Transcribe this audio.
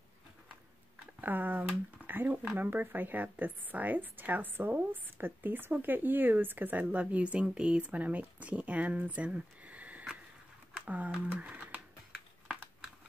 I don't remember if I have this size tassels, but these will get used because I love using these when I make TNs and